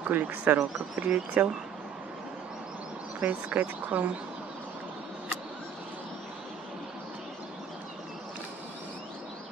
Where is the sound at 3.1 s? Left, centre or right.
Right.